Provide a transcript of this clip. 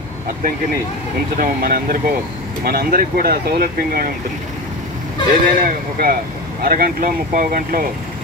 అద్దంకిని ఉంచడం మనందరికి కూడా సౌలభ్యంగానే ఉంటుంది. ఏదైనా ఒక అరగంటలో ముప్పావు గంటలో.